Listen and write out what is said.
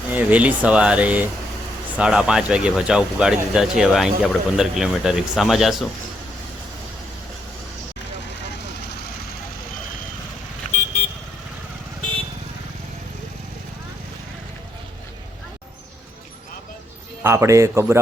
વહેલી સવારે 5:30 વાગે ભચાઉ પુગાડી દીધા છે. હવે અહીંથી આપણે 15 કિલોમીટર રિક્ષામાં જઈશું. આપણે કબરા.